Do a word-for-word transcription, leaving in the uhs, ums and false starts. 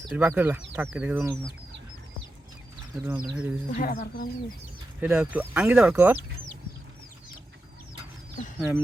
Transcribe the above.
বাকি থাক, রেখে দেবো না। হ্যাঁ, বার করাম। এটা একটু আঙ্গিতে বার কর। হ্যাঁ।